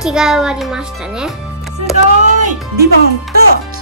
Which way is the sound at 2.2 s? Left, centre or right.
Right.